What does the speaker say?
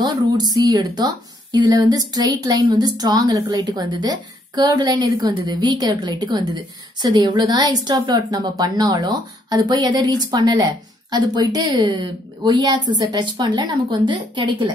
Root C எடுத்தோம். இதுல வந்து ஸ்ட்ரெயிட் லைன் வந்து ஸ்ட்ராங் எலக்ட்ரோலைட்டுக்கு வந்தது, கர்வ்டு லைன் எதுக்கு வந்தது? வீக் எலக்ட்ரோலைட்டுக்கு வந்தது. ஸோ இது எவ்வளவுதான் எக்ஸ்ட்ரா பிளாட் நம்ம பண்ணாலும் அது போய் எதை ரீச் பண்ணல, அது போயிட்டு ஒய் ஆக்சிஸை டச் பண்ணல, நமக்கு வந்து கிடைக்கல.